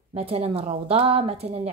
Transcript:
مثلا الروضة، مثلا اللي.